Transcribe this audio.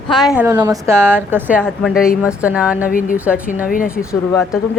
हाय, hello, नमस्कार. कसे आहात मंडळी? मस्त ना? नवीन दिवसाची नवीन अशी सुरुवात. तर तुमच्या.